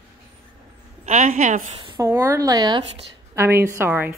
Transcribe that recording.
I have 4 left. I mean, sorry,